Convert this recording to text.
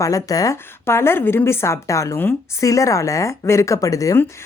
பழத்தை பலர் விரும்பி சாப்பிட்டாலும் சிலரால் வெறுக்கப்படுது.